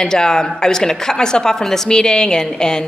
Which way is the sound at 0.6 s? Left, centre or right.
Centre.